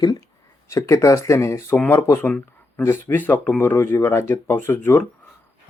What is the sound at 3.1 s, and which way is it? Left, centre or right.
Speech, left.